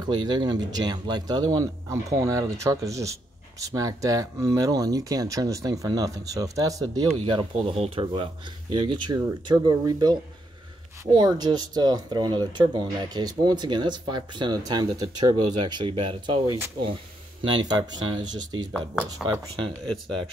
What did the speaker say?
They're going to be jammed. Like the other one I'm pulling out of the truck is just smack that middle, and you can't turn this thing for nothing. So if that's the deal, you got to pull the whole turbo out. Either get your turbo rebuilt or just throw another turbo in that case. But once again, that's 5% of the time that the turbo is actually bad. It's always, well, 95% is just these bad boys. 5% it's the actual.